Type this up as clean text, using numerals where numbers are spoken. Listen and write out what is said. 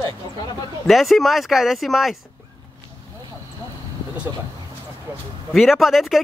Desce mais, cara, desce mais. Vira pra dentro que ele